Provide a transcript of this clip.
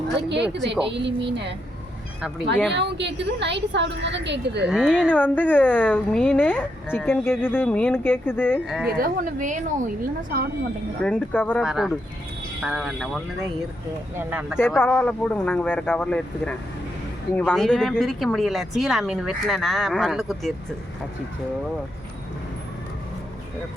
அது கேக்குது டெய்லி மீன். அப்படி. மதியானமும் கேக்குது, நைட்டு சாப்பிடும் போதும் கேக்குது. மீன் வந்து மீன் சிக்கன் கேட்குது, மீன் கேட்குது. ஏதோ ஒண்ணு வேணும், இல்லைன்னா சாப்பிட மாட்டேங்கிறோம். ரெண்டு கவராக போடு. பரவாயில்ல, ஒண்ணுதான் இருக்கு. வேண்டாம் அந்த. சரி பரவாயில்ல போடுங்க, நாங்கள் வேறு கவரில் எடுத்துக்கிறேன். நீங்கள் வந்ததுக்கு இதையுமே பிரிக்க முடியல. சீலா மீன் வெட்டினேன்னா பல்லு குத்திருச்சு. அச்சிச்சோ.